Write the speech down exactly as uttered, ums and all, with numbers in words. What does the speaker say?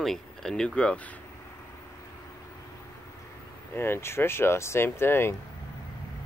A new growth. And Trisha, same thing.